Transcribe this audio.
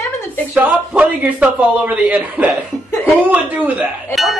Am in the picture. Stop putting your stuff all over the internet. Who would do that? Oh